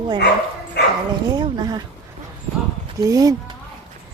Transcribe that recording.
ด้วยนะไปแล้วนะคะ กิน